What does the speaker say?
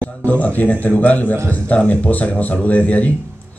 Aquí en este lugar le voy a presentar a mi esposa que nos salude desde allí.